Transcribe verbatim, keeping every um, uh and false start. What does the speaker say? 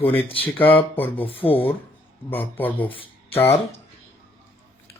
গণিত শিখা পর্ব ফোর বা পর্ব চার।